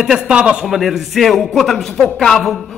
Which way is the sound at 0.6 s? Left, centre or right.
Centre.